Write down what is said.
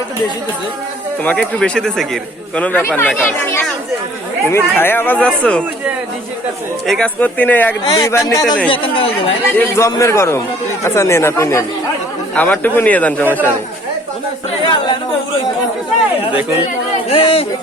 তোমাকে একটু বেশি দিছে কি? কোনো ব্যাপার না, কাজ তুমি খায় আবার যাচ্ছ। এই কাজ করতে নেই, এক দুইবার নিতে নেই, এ জন্মের গরম। আচ্ছা নেন, আপনি নেন, আমারটুকু নিয়ে যান, সমস্যা নেই। দেখুন।